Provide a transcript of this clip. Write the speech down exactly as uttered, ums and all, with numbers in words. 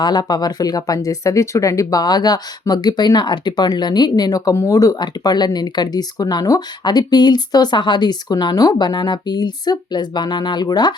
పవర్ఫుల్గా పనిచేస్తుంది. చూడండి, బాగా మగ్గిపోయిన అరటిపండ్లని నేను ఒక మూడు అరటిపండ్లని నేను ఇక్కడ తీసుకున్నాను. అది పీల్స్తో సహా తీసుకున్నాను. Banana peels plus బనానాలు కూడా.